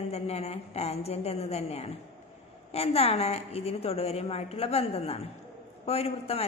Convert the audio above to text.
തന്നെയാണ്? ടാൻജന്റ് എന്ന് തന്നെയാണ്. എന്താണ് ഇതിന് തൊടുവരയുമായിട്ടുള്ള ബന്ധം എന്നാണ്. ഇപ്പോൾ ഒരു വൃത്തം.